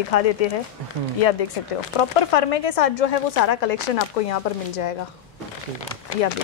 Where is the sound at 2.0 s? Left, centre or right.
Left.